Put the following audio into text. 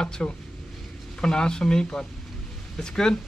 To pronounce for me, but it's good.